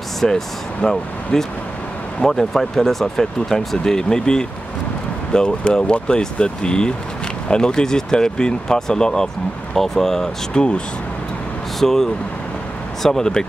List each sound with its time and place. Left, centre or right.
0.2 s speech: centre
11.8 s speech: centre